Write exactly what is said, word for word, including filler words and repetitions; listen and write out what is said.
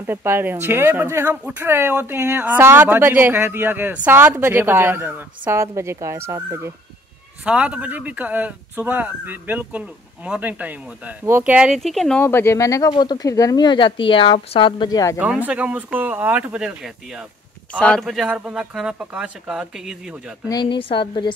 पे पढ़ रहे होंगे। छह बजे हम उठ रहे होते हैं, सात बजे कह दिया कि सात बजे का है, सात बजे का है, सात बजे। सात बजे भी सुबह बिल्कुल मॉर्निंग टाइम होता है। वो कह रही थी कि नौ बजे, मैंने कहा वो तो फिर गर्मी हो जाती है, आप सात बजे आ जाना। कम से कम उसको आठ बजे का कहती है आप। आठ बजे हर बंदा खाना पका शका के इजी हो जाता है। नहीं नहीं सात बजे।